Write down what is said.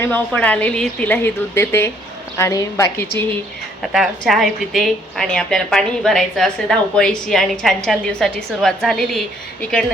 माऊ पण आलेली, तिलाही दूध देते आणि बाकीचीही आता चहाही पिते आणि आपल्याला पाणीही भरायचं. असं धावपळीशी आणि छान छान दिवसाची सुरुवात झालेली इकडनं.